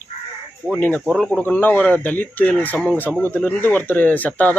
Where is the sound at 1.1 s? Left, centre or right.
Centre.